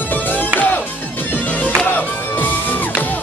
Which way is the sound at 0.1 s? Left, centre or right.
Left.